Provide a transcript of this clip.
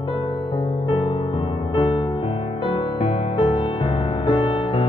(no speech)